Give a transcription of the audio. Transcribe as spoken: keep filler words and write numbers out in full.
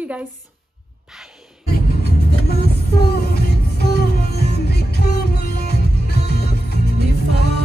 You guys. Bye.